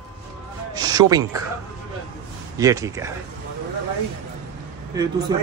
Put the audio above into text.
Shopping ये ठीक है। ये।